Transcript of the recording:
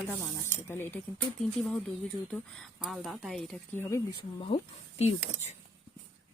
মান আসছে। তাহলে এটা কিন্তু তিনটি বাহু দৈর্ঘ্য যেহেতু আলাদা, তাই এটা কি হবে? বিষমবাহু ত্রিভুজ।